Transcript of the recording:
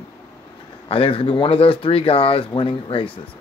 I think it's going to be one of those three guys winning races.